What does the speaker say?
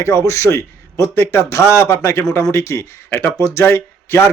অবশ্যই প্রত্যেকটা ধাপ আপনাকে মোটামুটি কি একটা পর্যায় কেয়ার।